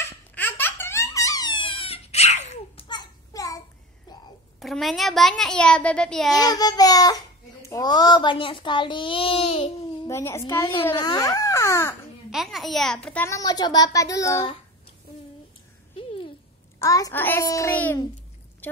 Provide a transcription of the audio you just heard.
Permennya banyak ya, Bebek ya. Iya, Bebek. Oh, banyak sekali. Banyak sekali, Bebek ya. Enak ya. Pertama mau coba apa dulu? Es krim.